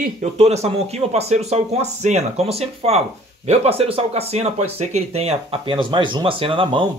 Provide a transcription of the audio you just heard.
Eu tô nessa mão aqui, meu parceiro saiu com a sena. Como eu sempre falo, meu parceiro saiu com a sena, pode ser que ele tenha apenas mais uma sena na mão,